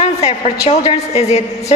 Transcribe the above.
Unsafe for children is it?